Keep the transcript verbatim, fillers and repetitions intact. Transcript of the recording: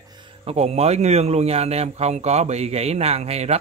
Nó còn mới nguyên luôn nha anh em, không có bị gãy nang hay rách.